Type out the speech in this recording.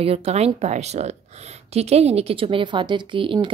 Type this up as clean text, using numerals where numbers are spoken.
Your kind parcel. ठीक है, यानी कि जो मेरे फादर की इनकम।